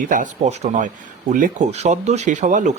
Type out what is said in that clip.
তা স্পষ্ট নয়। উল্লেখ্য, সদ্য শেষ হওয়া।